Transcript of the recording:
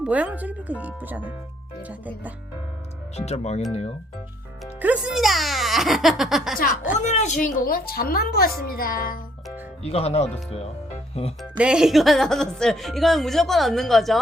모양을 찌르니까 이쁘잖아. 자, 됐다. 진짜 망했네요. 그렇습니다. 자, 오늘의 주인공은 잠만보였습니다. 이거 하나 얻었어요. 네, 이거 하나 얻었어요. 이건 무조건 얻는 거죠.